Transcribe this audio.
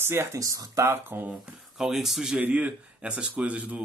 Certo em surtar com alguém sugerir essas coisas do